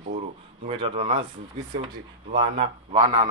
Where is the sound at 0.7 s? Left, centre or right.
Centre.